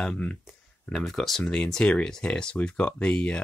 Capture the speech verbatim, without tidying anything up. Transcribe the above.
Um, and then we've got some of the interiors here. So we've got the uh,